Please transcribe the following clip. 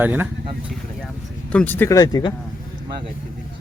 आली ना? तुमची तिकडे आहे ती का? मागायची.